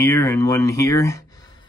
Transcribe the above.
Here and one here.